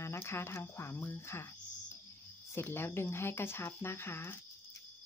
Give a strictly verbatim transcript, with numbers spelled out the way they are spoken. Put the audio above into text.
นะคะ ทางขวามือค่ะ เสร็จแล้วดึงให้กระชับนะคะ